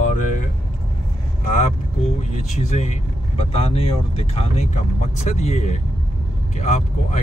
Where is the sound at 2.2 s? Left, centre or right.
Left.